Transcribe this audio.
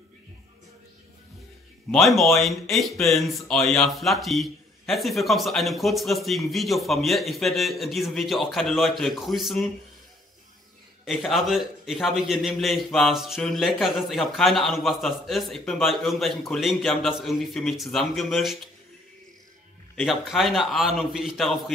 Moin Moin, ich bin's, euer Flatti. Herzlich willkommen zu einem kurzfristigen Video von mir. Ich werde in diesem Video auch keine Leute grüßen. Ich habe hier nämlich was schön Leckeres. Ich habe keine Ahnung, was das ist. Ich bin bei irgendwelchen Kollegen, die haben das irgendwie für mich zusammengemischt. Ich habe keine Ahnung, wie ich darauf